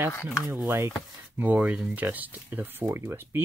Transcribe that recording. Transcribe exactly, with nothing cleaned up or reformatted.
Definitely like more than just the four U S B.